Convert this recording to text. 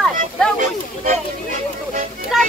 Да уж.